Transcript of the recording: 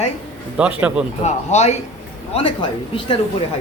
10টা পর্যন্ত। হ্যাঁ, হয়, অনেক হয়, 20টার উপরে হয়।